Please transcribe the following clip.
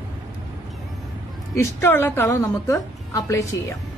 ഇഷ്ടമുള്ള കളർ നമുക്ക് അപ്ലൈ ചെയ്യാം.